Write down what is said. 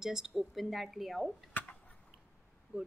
Just open that layout. Go